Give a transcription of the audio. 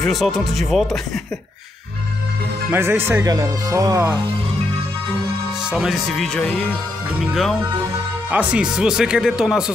Viu só o tanto de volta? Mas é isso aí, galera. Só mais esse vídeo aí, domingão. Assim, se você quer detonar seu